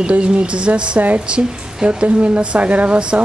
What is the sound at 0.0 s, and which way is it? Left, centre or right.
Speech, right.